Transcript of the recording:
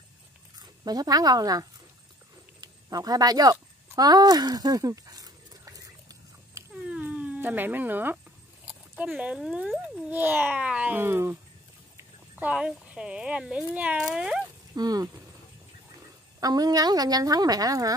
Mẹ sắp thắng con rồi nè. 1, 2, 3 vô. À. Cho mẹ miếng nữa. Cho mẹ miếng dài. Ừ. Con sẽ là miếng ngắn. Ừ. Ăn miếng ngắn là nhanh thắng mẹ đó hả?